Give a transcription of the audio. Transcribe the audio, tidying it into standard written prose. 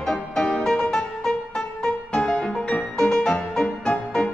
(no speech)